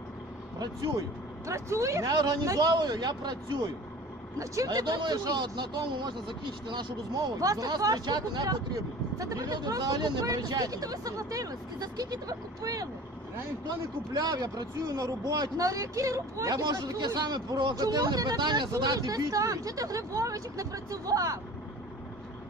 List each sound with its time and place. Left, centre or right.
0.6 s speech: right
1.5 s speech: right
2.4 s speech: right
4.4 s speech: right
4.8 s speech: right
7.3 s speech: right
17.0 s speech: right
18.8 s speech: right